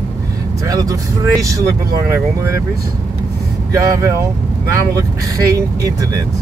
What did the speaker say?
Terwijl het een vreselijk belangrijk onderwerp is. Jawel, namelijk geen internet.